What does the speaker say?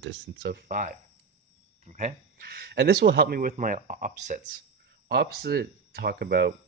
Distance of 5. Okay? And this will help me with my opsets. Opset talk about